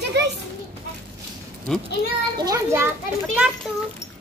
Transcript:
Ya guys. Ini aja dapat kartu.